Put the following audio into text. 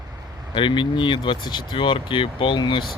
Ремені 24 повністю.